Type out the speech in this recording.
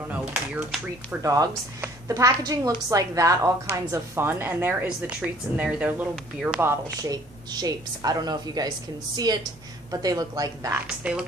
Don't know, beer treat for dogs. The packaging looks like that, all kinds of fun, and there is the treats in there. They're little beer bottle shapes. I don't know if you guys can see it, but they look like that. They look